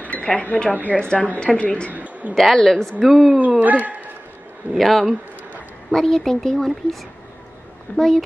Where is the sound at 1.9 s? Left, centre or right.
Right.